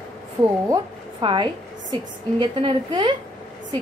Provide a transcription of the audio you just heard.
4 5 6. இங்கே எத்தனை இருக்கு?